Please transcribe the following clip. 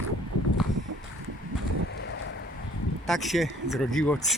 Tak się zrodziło.